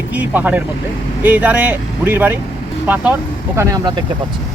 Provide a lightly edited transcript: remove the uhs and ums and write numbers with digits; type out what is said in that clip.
কি পাহাড়ের মধ্যে এই ধারে বুড়ির বাড়ি পাথর ওখানে আমরা দেখতে পাচ্ছি।